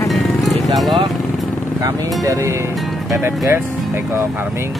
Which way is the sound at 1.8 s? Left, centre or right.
Right.